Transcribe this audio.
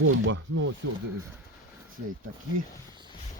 Бомба. Ну ось, о, дивись. Цей такі.